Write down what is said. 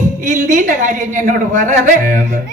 ഹിന്ദിന്റെ കാര്യം എന്നോട് പറയാതെ. എന്താ?